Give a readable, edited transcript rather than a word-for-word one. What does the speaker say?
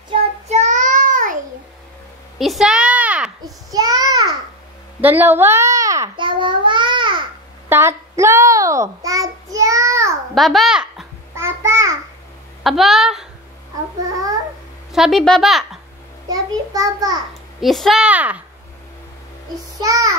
Chochoy. Isa. Isa. Dalawa. Dalawa. Tatlo. Tatlo. Baba. Papa. Aba. Aba. Sabi baba. Sabi baba. Isa. Isa.